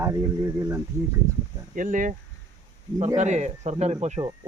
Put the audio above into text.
ಅದಿಲ್ಲ ಇದಿಲ್ಲ ಅಂತ ಹೇಳಿ ಕಳಿಸ್ಬಿಡ್ತಾರೆ. ಎಲ್ಲಿ? ಸರ್ಕಾರಿ ಪಶು.